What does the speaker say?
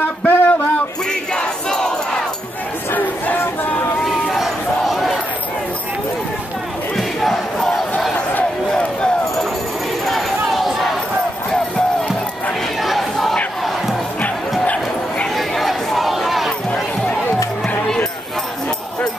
Bailed out. We got sold out.